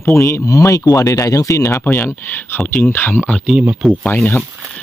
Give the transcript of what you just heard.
พวกนี้ไม่กลัวใดๆทั้งสิ้นนะครับ เพราะฉะนั้นเขาจึงทำเอาที่มาผูกไว้นะครับ